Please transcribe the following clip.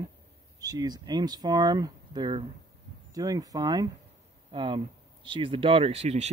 She's Ames Farm. They're doing fine. She's the daughter, excuse me,